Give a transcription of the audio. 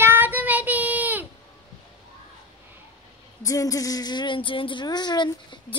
Yardım edin.